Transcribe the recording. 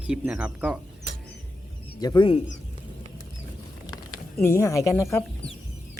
คลิปนะครับ ก็ อย่าเพิ่ง หนีหายกันนะครับ